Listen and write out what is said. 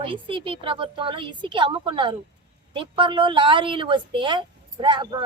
YCP ప్రభుత్వంలో ఇసుక అమ్ముకున్నారు. టిప్పర్లు లారీలు వస్తే.